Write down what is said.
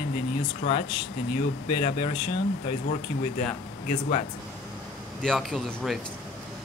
The new Scratch, the new beta version that is working with the, guess what? The Oculus Rift.